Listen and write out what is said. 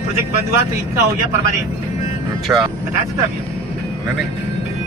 Project बंद हुआ तो इनका हो गया परमानेंट। अच्छा। बताया था अभी? नहीं।